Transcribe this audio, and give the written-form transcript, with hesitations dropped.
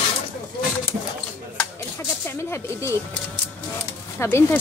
الحاجة بتعملها بايديك. طب انت.